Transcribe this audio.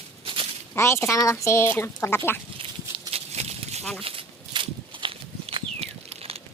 Guys, kasama ko si ano, Cordapia. Ayan o.